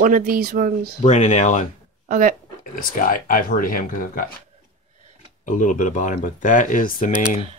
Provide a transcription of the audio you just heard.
One of these ones. Brandon Allen. Okay. This guy, I've heard of him because I've got a little bit about him, but that is the main.